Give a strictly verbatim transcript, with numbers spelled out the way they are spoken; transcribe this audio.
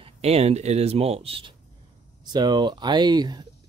And it is mulched. So I